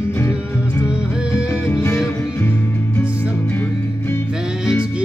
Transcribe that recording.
Just ahead, yeah, we celebrate Thanksgiving.